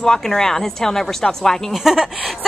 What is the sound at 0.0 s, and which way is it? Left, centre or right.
Speech, centre.